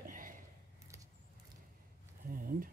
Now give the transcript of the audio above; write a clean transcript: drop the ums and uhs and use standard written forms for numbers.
And